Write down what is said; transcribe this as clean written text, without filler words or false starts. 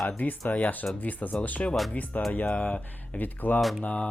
А 200 я ще 200 залишив, а 200 я відклав на.